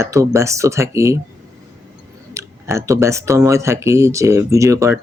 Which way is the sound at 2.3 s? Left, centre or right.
Centre.